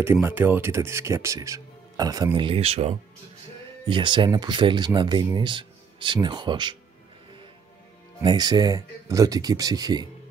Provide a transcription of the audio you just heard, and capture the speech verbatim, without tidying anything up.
Τη ματαιότητα της σκέψης, αλλά θα μιλήσω για σένα που θέλεις να δίνεις συνεχώς. Να είσαι δοτική ψυχή.